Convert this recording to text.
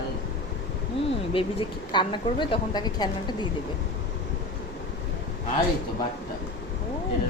Baby যে কান্না করবে তখন তাকে খেলনাটা দিয়ে দেবে। আর এই তো বাটটা। ও।